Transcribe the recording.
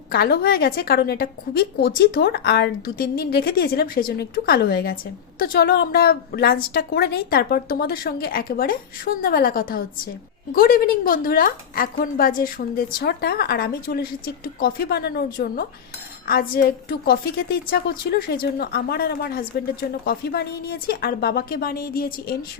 কালো হয়ে গেছে, কারণ এটা খুবই কচি থোর, আর 2-3 দিন রেখে দিয়েছিলাম সেজন্য একটু কালো হয়ে গেছে। তো চলো আমরা লাঞ্চটা করে নেই, তারপর তোমাদের সঙ্গে একেবারে সন্ধ্যাবেলা কথা হচ্ছে। গুড ইভিনিং বন্ধুরা, এখন বাজে সন্ধ্যে 6টা আর আমি চলে এসেছি একটু কফি বানানোর জন্য। আজ একটু কফি খেতে ইচ্ছা করছিল, সেই জন্য আমার আর আমার হাজব্যান্ডের জন্য কফি বানিয়ে নিয়েছি, আর বাবাকে বানিয়ে দিয়েছি।